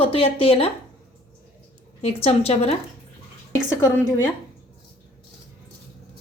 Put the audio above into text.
ओतूया तेल एक चमचा भर, मिक्स करून घेऊया.